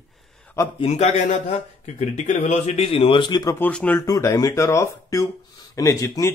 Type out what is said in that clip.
अब इनका कहना था कि critical velocity is inversely proportional to diameter of tube, यानी जितनी